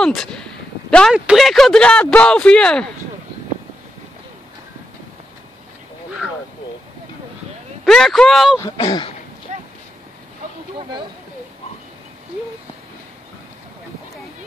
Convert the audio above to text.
Er hangt prikkeldraad boven je. Bear crawl.